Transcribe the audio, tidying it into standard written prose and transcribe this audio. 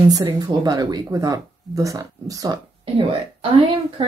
Been sitting for about a week without the sun. So anyway, I am currently